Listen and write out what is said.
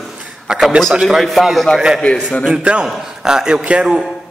A cabeça astral e física. Na cabeça, né? Então, eu quero.